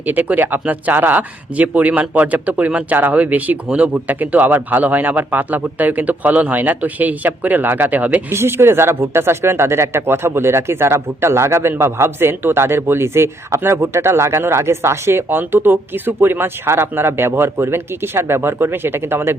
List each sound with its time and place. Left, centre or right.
0.0 s speech: right
8.3 s a man's voice: right